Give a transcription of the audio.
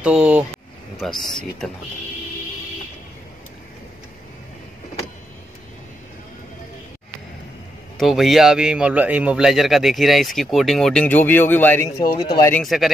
तो बस इतना। तो भैया अभी इमोबिलाइजर का देख ही रहे हैं, इसकी कोडिंग वोडिंग जो भी होगी वायरिंग से होगी तो वायरिंग से करें।